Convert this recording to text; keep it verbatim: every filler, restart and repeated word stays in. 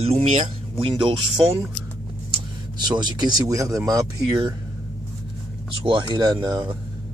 Lumia Windows Phone. So as you can see, we have the map here. Let's go ahead and uh,